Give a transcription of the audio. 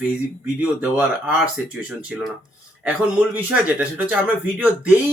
Video দেওয়ার আর situation ছিল না। এখন মূল বিষয় যেটা, সেটা হচ্ছে আমরা ভিডিও দেই।